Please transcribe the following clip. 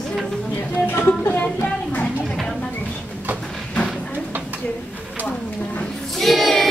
Devant, derrière, et mon ami regarde ma gauche. 1, 2, 3.